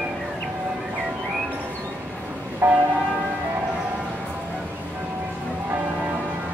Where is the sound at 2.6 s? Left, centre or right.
Right.